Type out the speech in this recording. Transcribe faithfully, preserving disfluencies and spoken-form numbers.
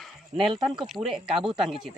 Neltan ko pure kabu tangi chide.